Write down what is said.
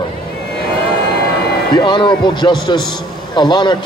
The Honorable Justice Alana.